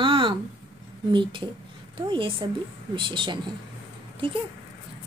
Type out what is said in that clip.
आम मीठे। तो ये सभी विशेषण हैं, ठीक है।